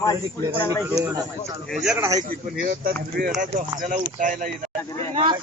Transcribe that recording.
ह्याच्याकडे आहे की, पण हे आता वेळा झोपल्याला उठायला येणार.